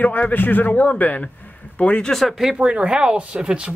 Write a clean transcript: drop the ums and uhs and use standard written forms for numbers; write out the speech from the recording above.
You don't have issues in a worm bin. But when you just have paper in your house, if it's